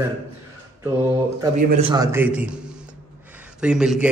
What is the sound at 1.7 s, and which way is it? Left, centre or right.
Speech, centre.